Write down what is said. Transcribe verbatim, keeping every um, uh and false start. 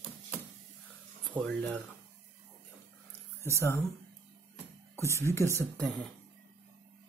Folder, ऐसा हम कुछ भी कर सकते हैं।